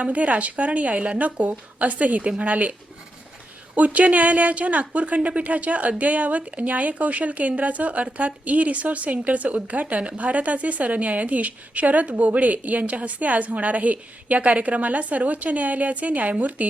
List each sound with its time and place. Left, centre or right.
0.0 s speech: right
3.8 s speech: right